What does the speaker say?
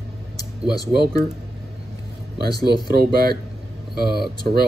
Wes Welker. Nice little throwback. Terrell.